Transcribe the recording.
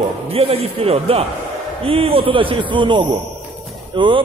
Две ноги вперед, да. И вот туда через свою ногу. Оп.